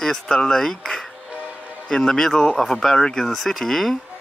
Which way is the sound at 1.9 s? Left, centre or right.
Centre.